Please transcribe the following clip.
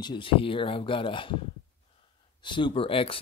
Here I've got a SuperXL